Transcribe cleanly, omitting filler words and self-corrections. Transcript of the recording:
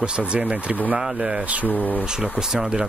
Questa azienda in tribunale sulla questione della